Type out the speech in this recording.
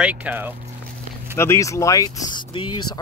Raaco. Now these lights, these